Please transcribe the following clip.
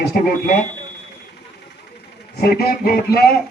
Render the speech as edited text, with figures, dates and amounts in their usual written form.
First கோர்ட்ல, second கோர்ட்ல.